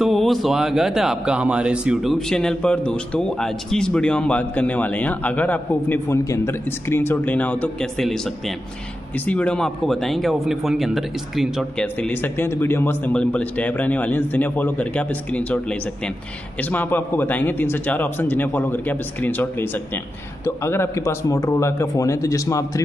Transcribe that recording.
तो स्वागत है आपका हमारे इस YouTube channel पर। दोस्तों आज की इस वीडियो में हम बात करने वाले हैं, अगर आपको अपने फ़ोन के अंदर स्क्रीनशॉट लेना हो तो कैसे ले सकते हैं। इसी वीडियो में आपको बताएंगे आप अपने फ़ोन के अंदर स्क्रीनशॉट कैसे ले सकते हैं। तो वीडियो में बहुत simple simple step रहने वाले हैं जिन्हें फॉलो करके आप स्क्रीनशॉट ले सकते हैं। इसमें आपको बताएंगे 3 से 4 ऑप्शन जिन्हें फॉलो करके आप स्क्रीनशॉट ले सकते हैं। तो अगर आपके पास मोटोरोला का फ़ोन है तो जिसमें आप 3